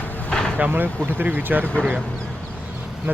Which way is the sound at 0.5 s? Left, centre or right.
Right.